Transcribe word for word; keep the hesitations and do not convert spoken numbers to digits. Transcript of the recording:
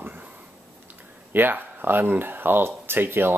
Yeah, and I'll take you along.